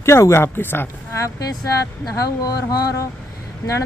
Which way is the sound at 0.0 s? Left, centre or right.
Left.